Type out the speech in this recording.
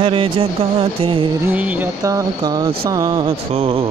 हर जगह तेरी अता का साथ हो।